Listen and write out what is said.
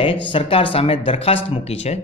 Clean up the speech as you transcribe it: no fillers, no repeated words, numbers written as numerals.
સરકાર સામે દરખાસ્ત મૂકી છે.